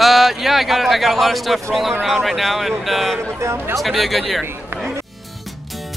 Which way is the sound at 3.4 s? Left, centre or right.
Right.